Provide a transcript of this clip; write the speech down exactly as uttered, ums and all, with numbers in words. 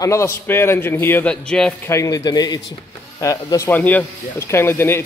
Another spare engine here that Jeff kindly donated. Uh, this one here yeah. was kindly donated.